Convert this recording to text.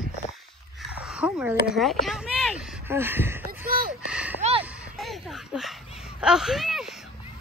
Home earlier, right? Help me! Let's go! Run! Oh.